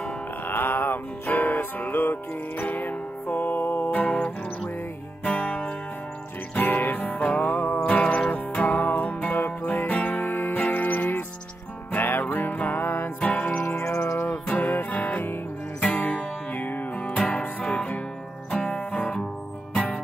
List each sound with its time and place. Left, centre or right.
0.5 s music: left
3.9 s music: left
7.8 s music: left
8.6 s music: left
13.2 s music: left
13.6 s music: left
14.6 s music: left
17.0 s music: left